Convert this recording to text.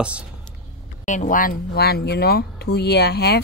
And one, 2 year have.